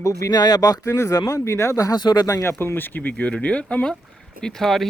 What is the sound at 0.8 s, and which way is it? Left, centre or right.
Speech, left.